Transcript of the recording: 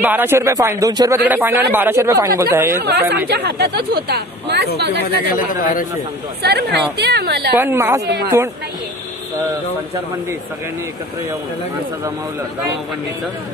1200 रुपये फाईन, 200 रुपये तिकडे फाईन आणि 1200 रुपये फाईन बोलताय. मास्क आमच्या हातातच होता, मास्क बघितला सर, माहिती आहे आम्हाला. पण मास्क कोण संचारबंदी सगळ्यांनी एकत्र येऊन माणसं जमावलं, जमावबंदीचं.